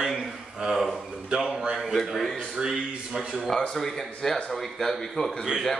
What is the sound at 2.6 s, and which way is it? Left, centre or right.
Speech, right.